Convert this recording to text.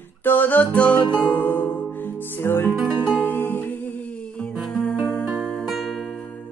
Todo, todo se olvida.